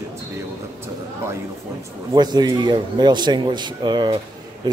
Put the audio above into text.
To be able to buy uniforms for. With the male singles.